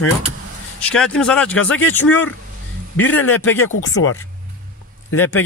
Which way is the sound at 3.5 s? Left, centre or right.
Left.